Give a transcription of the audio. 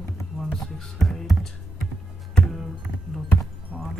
1682.1.